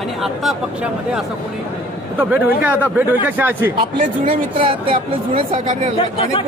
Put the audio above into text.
आणि आता पक्षामध्ये असं कोणी आता भेट होईल का? आता भेट होईल का शहाची? आपले जुने मित्र आहेत ते, आपले जुने सहकारी आहेत. अनेक.